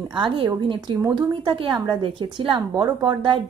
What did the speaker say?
আগে অভিনেত্রী মধুমিতাকে আমরা দেখেছিলাম বড় পর্দায়।